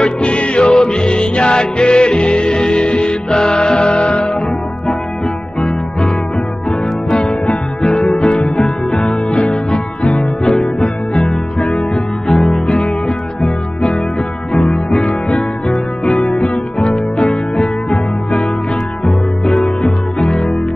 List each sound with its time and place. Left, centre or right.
0.0 s music: left
5.6 s music: left
7.8 s music: left
14.5 s music: left
19.8 s music: centre
20.3 s music: left